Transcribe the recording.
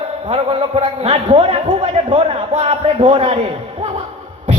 ভালো করে লক্ষ্য রাখবি। হ্যাঁ, ঢোরা খুব আছে, ঢোরা, বাপরে ঢোরা রে।